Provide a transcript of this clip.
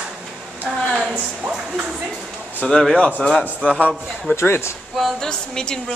And well, this is it. So there we are. So that's the Hub Madrid. Well, there's meeting room.